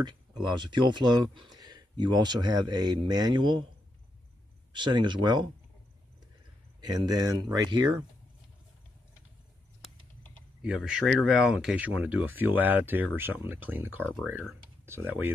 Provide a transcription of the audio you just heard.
Allows the fuel flow. You also have a manual setting as well. And then right here, you have a Schrader valve in case you want to do a fuel additive or something to clean the carburetor. So that way you